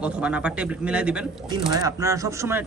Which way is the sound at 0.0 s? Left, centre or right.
Centre.